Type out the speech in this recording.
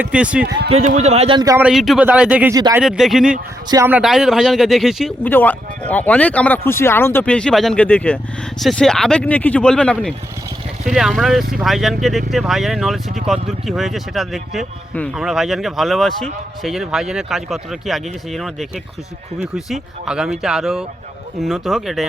দেখতে এসেছি। কে যে বুঝে ভাইজানকে আমরা ইউটিউবে দাঁড়িয়ে দেখেছি, ডাইরেক্ট দেখিনি, সে আমরা ডাইরেক্ট ভাইজানকে দেখেছি, বুঝে অনেক আমরা খুশি আনন্দ পেয়েছি ভাইজানকে দেখে। সে আবেগ নিয়ে কিছু বলবেন আপনি? অ্যাকচুয়ালি আমরা এসেছি ভাইজানকে দেখতে, ভাইজানের নলেজ সিটি কতদূর কী হয়েছে সেটা দেখতে। আমরা ভাইজানকে ভালোবাসি, সেই জন্য ভাইজানের কাজ কতটা কী এগিয়েছে সেই জন্য আমরা দেখে খুশি, খুবই খুশি। আগামীতে আরও উন্নত হোক এটাই।